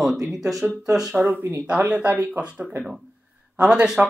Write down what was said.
তিনি তো শুদ্ধ স্বরূপিণী, তাহলে তার এই কষ্ট কেন? আমাদের।